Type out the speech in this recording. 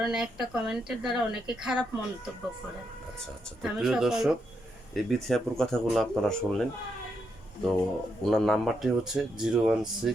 একটা কমেন্টের দ্বারা অনেকে খারাপ মন্তব্য করে। আচ্ছা আচ্ছা, তো প্রিয় দর্শক, এই বিথি আপুর কথাগুলো আপনারা শুনলেন। তো ওনার নাম্বারটি হচ্ছে 016।